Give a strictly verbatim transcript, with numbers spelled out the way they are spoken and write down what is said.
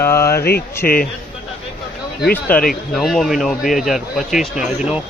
તારીખ છે વીસ તારીખ નવમો મહિનો બે હજાર પચીસને આજનો.